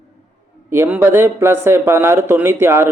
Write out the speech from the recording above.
80 + 16 96.